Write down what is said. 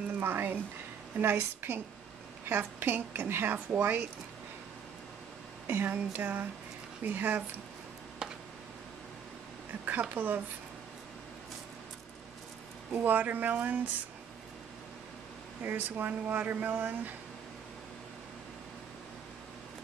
The mine, a nice pink, half pink and half white. And we have a couple of watermelons. There's one watermelon.